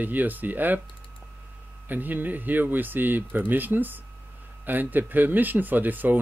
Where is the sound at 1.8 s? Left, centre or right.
Right.